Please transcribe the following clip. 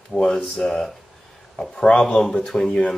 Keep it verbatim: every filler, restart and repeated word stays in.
was uh, a problem between you and